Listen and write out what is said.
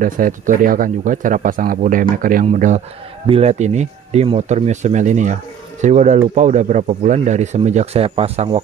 Saya tutorialkan juga cara pasang lampu daymaker yang model bilet ini di motor Mio Smile ini ya. Saya juga udah lupa udah berapa bulan dari semenjak saya pasang.